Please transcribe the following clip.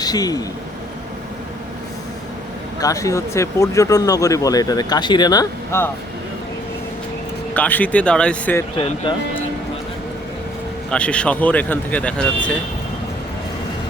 কাশী। কাশী হচ্ছে পর্যটন নগরী বলে এটারে। কাশী রে না? হ্যাঁ। কাশীতে দাঁড়াইছে ট্রেনটা। কাশী শহর এখান থেকে দেখা যাচ্ছে।